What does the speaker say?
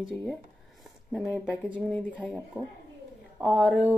चाहिए, मैंने पैकेजिंग नहीं दिखाई आपको। और।